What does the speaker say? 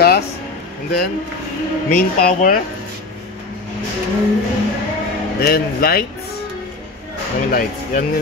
Gas, and then main power, then lights. Ano lights? Yan.